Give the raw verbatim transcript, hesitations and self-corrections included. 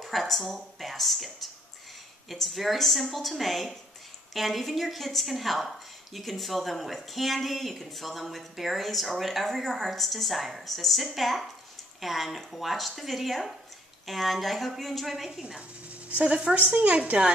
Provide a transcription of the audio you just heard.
Pretzel basket. It's very simple to make, and even your kids can help. You can fill them with candy, you can fill them with berries, or whatever your heart's desire. So sit back and watch the video, and I hope you enjoy making them. So the first thing I've done